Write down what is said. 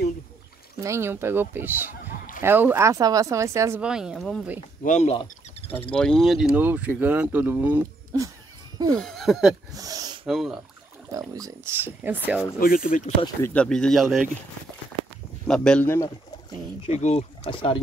Nenhum pegou peixe. A salvação vai ser as boinhas, vamos ver. Vamos lá. As boinhas de novo chegando, todo mundo. Vamos lá. Vamos, gente. Ansiosos. Hoje eu também estou satisfeito da vida e alegre. Mabela, né, Mabela? Sim. Chegou a Sarinha.